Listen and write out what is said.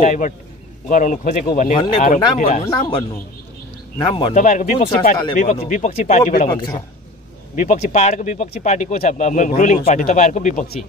Divert गराउनु खोजेको भन्ने आरोप नाम भन्नु, नाम भन्नु, नाम भन्नु। तपाईँहरूको विपक्षी पार्टी, विपक्षी पार्टीबाट भन्दैछ। विपक्षी पहाडको विपक्षी पार्टी को छ? रुलिङ पार्टी तपाईँहरूको विपक्षी।